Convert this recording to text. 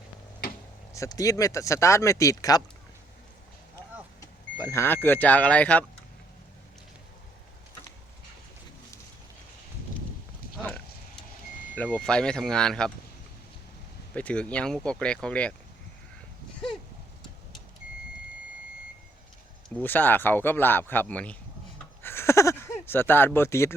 สตาร์ทไม่ติดครับ ปัญหาเกิดจากอะไรครับ ระบบไฟไม่ทำงานครับ ไปถือยังมุกกอกแรกกอกแรก บูซ่าเขากับลาบครับมื้อนี้ สตาร์ทบ่ติด